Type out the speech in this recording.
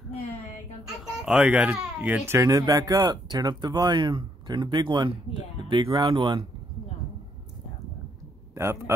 Yeah, go get Oh, you gotta turn it back up. Turn up the volume. Turn the big one. Yeah. The big round one. No. Up,